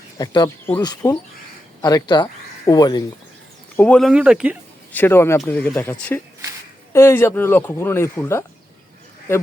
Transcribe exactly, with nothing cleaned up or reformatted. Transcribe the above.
একটা পুরুষ ফুল আর একটা উভয়লিঙ্গ। উভয়লিঙ্গটা কি সেটাও আমি আপনাদেরকে দেখাচ্ছি। এই যে আপনারা লক্ষ্য করুন এই ফুলটা।